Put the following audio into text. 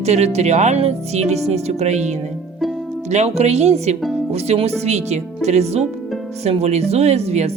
Територіальну цілісність України. Для українців у всьому світі тризуб символізує зв'язок.